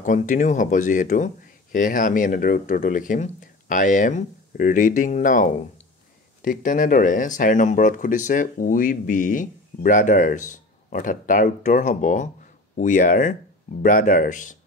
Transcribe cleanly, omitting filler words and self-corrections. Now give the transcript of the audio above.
Continue হ'ব যিহেতু, সেয়েহে আমি এনেদৰে উত্তৰটো লিখিম, "I am reading now." ঠিক তেনেদৰে 4 নম্বৰত সুধিছে, "We be brothers", অৰ্থাৎ তাৰ উত্তৰ হ'ব, "We are brothers."